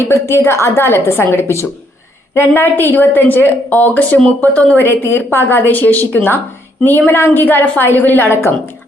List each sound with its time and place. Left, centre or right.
0.1 s a woman's voice: left